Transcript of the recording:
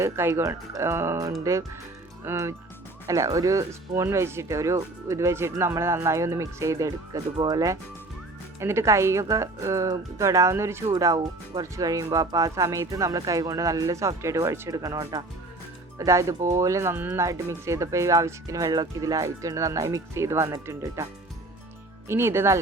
കൈ കൊണ്ട് അല്ല, ഒരു സ്പൂൺ വെച്ചിട്ട് ഒരു ഇത് വെച്ചിട്ട് നമ്മൾ നന്നായി ഒന്ന് മിക്സ് ചെയ്തെടുക്കുക ഇതുപോലെ. എന്നിട്ട് കൈയൊക്കെ തൊടാവുന്നൊരു ചൂടാവും കുറച്ച് കഴിയുമ്പോൾ. അപ്പോൾ ആ സമയത്ത് നമ്മൾ കൈ കൊണ്ട് നല്ല സോഫ്റ്റായിട്ട് കുഴച്ചെടുക്കണം കേട്ടോ. അതാ ഇതുപോലെ നന്നായിട്ട് മിക്സ് ചെയ്തപ്പോൾ ഈ ആവശ്യത്തിന് വെള്ളമൊക്കെ ഇതിലായിട്ടുണ്ട്, നന്നായി മിക്സ് ചെയ്ത് വന്നിട്ടുണ്ട് കേട്ടോ. ഇനി ഇത് നല്ല